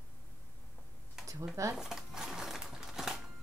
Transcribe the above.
ちょうだい。